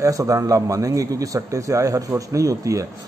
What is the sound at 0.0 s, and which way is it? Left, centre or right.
A man's voice, right.